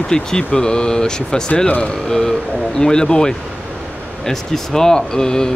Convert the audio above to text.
Toute l'équipe chez Facel ont élaboré. Est-ce qu'il sera